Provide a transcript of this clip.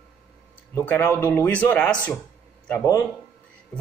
No canal do Luiz Horácio, tá bom?